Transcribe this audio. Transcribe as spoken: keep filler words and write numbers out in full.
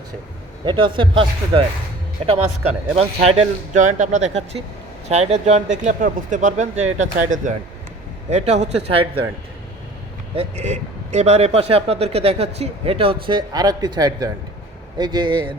এটা হচ্ছে first joint, এটা মাঝখানে। এবং সাইডের জয়েন্ট আমরা দেখাচ্ছি। সাইডের জয়েন্ট দেখলে আপনারা বুঝতে পারবেন যে এটা সাইডের জয়েন্ট। এটা হচ্ছে সাইড জয়েন্ট। এবার এপাশে আপনাদেরকে দেখাচ্ছি, এটা হচ্ছে আর একটি সাইড জয়েন্ট। এই যে।